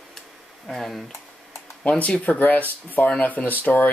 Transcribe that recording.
And once you've progressed far enough in the story,